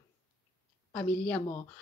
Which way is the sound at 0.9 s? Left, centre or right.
Centre.